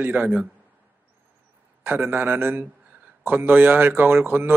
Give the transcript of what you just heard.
이라면 다른 하나는 건너야 할 강을 건너.